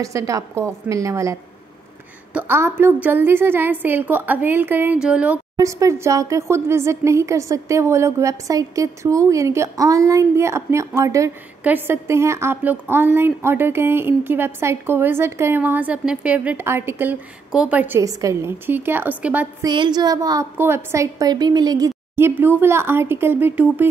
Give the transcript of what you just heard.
आपको ऑफ मिलने वाला है। तो आप लोग जल्दी से जाएं, सेल को अवेल करें। जो लोग स्टोर्स पर जाकर ख़ुद विज़िट नहीं कर सकते वो लोग वेबसाइट के थ्रू यानी कि ऑनलाइन भी अपने ऑर्डर कर सकते हैं। आप लोग ऑनलाइन ऑर्डर करें, इनकी वेबसाइट को विज़िट करें, वहाँ से अपने फेवरेट आर्टिकल को परचेज़ कर लें, ठीक है। उसके बाद सेल जो है वो आपको वेबसाइट पर भी मिलेगी। ये ब्लू वाला आर्टिकल भी 2 पीस।